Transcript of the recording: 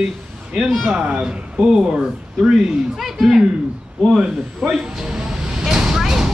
In 5, 4, 3, 2, 1, fight! It's right.